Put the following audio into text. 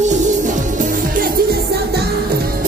Que estoy desatada.